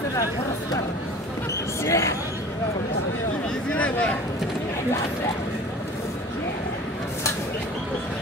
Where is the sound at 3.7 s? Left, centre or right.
Centre.